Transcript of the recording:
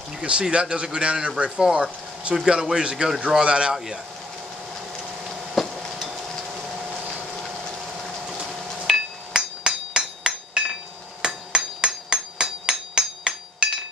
You can see that doesn't go down in there very far, so we've got a ways to go to draw that out yet.